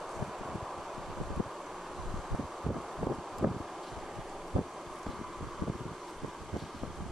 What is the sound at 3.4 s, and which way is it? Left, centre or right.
Rustling leaves, right.